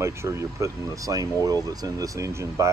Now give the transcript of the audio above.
Make sure you're putting the same oil that's in this engine back.